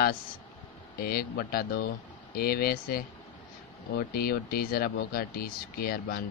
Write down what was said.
1/2 ए वैसे और टी और टी ज़रा होगा टी स्क्वायर बन।